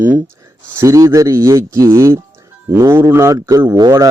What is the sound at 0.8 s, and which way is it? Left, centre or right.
Speech, right.